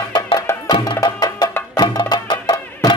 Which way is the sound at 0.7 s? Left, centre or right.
Left.